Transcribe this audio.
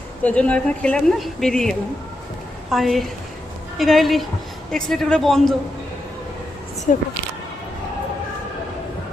তো ওই জন্য এখানে খেলাম না, বেরিয়ে গেলাম। আর এখানে এক্সেলেটারগুলো বন্ধ।